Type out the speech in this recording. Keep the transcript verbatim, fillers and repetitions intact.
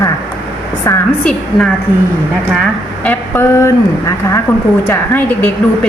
สามสิบ นาทีนะคะแอปเปิลนะคะ คุณครูจะให้เด็กๆดูเป็น